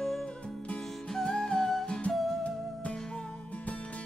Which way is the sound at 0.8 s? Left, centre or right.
Centre.